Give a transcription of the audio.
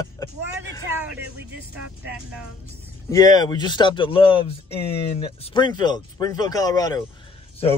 We're out of town and we just stopped at Love's. Yeah, we just stopped at Love's in Springfield, Colorado. So.